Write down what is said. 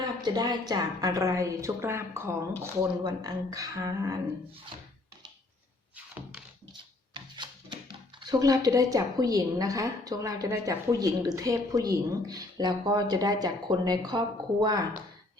ลาภจะได้จากอะไรโชคลาภของคนวันอังคาร โชคลาภจะได้จากผู้หญิงนะคะโชคลาภจะได้จากผู้หญิงหรือเทพผู้หญิงแล้วก็จะได้จากคนในครอบครัว